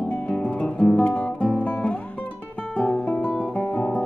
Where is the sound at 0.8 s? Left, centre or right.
Left.